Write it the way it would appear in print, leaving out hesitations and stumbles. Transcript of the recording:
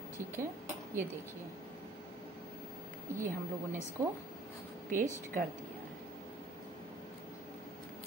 ठीक है। ये देखिए, ये हम लोगों ने इसको पेस्ट कर दिया है।